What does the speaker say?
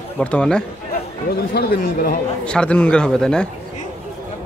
বর্তমানে? 3.5 মণ করে হবে। 3.5 মণ করে হবে, তাই না?